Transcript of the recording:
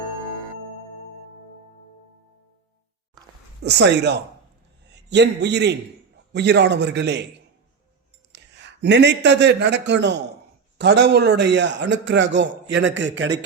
சைரா. என் உயிரின் உயிரானவர்களே, நினைத்தது நடக்கணும், கடவுளுடைய அனுக்கிரகம் எனக்கு கிடைக்க.